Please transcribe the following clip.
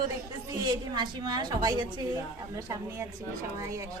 দেখতেছি এই যে মাসিমা সবাই আছে, আমরা সামনে আছি সবাই একসাথে।